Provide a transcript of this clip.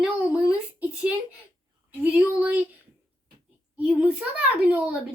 Olmanız için videolarımıza da abone olabilirsiniz.